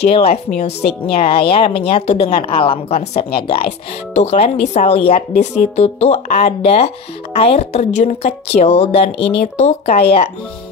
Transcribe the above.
Live musicnya ya, menyatu dengan alam konsepnya guys. Tuh kalian bisa lihat di situ tuh ada air terjun kecil dan ini tuh kayak